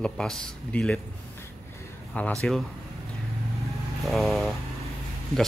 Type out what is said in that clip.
Lepas, delete. Alhasil gas.